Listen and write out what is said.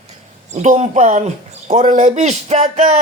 ধূমপান করলে 20 টাকা।